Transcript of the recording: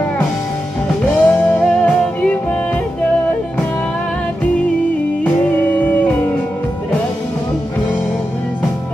I love you, my darling, I do. But I can't promise.